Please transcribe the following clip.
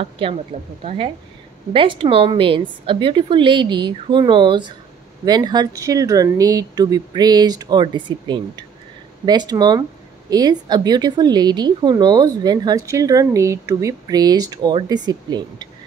क्या मतलब होता है? Best mom means a beautiful lady who knows when her children need to be praised or disciplined. Best mom is a beautiful lady who knows when her children need to be praised or disciplined.